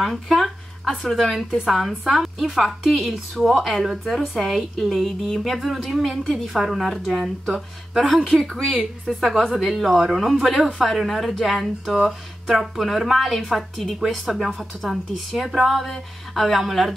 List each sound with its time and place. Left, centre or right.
0.0 s a sound: centre
1.1 s a woman's voice: centre
8.4 s a woman's voice: centre